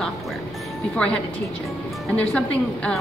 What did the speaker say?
Software before I had to teach it. And there's something